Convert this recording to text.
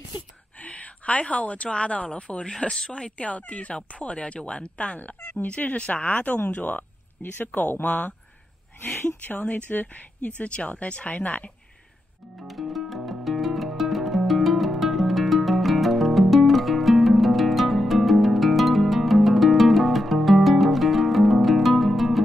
还好我抓到了，否则摔掉地上破掉就完蛋了。你这是啥动作？你是狗吗？瞧那只一只脚在踩奶。